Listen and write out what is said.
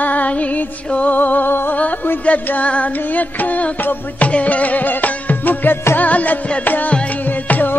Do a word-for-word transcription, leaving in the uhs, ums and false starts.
ڇو منهنجا جانيءَ کان ڪو پڇي مون کي ڇا ڇڏيائين ڇو.